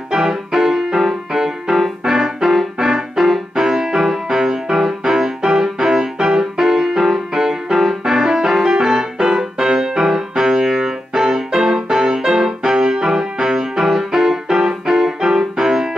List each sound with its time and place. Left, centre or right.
0.1 s music: centre